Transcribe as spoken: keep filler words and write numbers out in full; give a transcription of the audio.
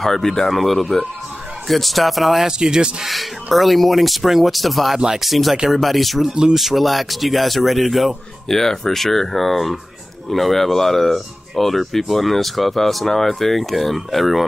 Heartbeat down a little bit. Good stuff. And I'll ask you just early morning spring, what's the vibe like? Seems like everybody's re- loose, relaxed. You guys are ready to go. Yeah, for sure. Um, you know, we have a lot of older people in this clubhouse now, I think, and everyone